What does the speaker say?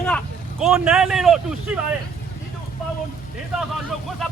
ကကိုနန်းလေးတို့အတူရှိပါတယ်။ဒီတို့ပါဝင်ဒေတာကနှုတ်ခွန်းဆက်။